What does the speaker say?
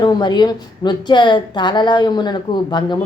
మరియు నృత్య తాళలయమునకు భంగము.